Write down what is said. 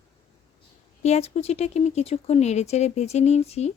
পেঁয়াজ কুচিটাকে আমি কিছুক্ষণ নেড়েচেড়ে ভেজে নিয়েছি।